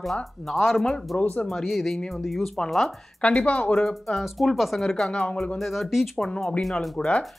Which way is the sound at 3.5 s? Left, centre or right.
Left.